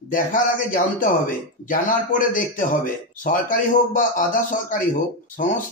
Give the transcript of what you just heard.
দেখার আগে জানতে হবে, জানার পরে দেখতে হবে। সরকারি হোক বা আধা সরকারি হোক, সমস্ত।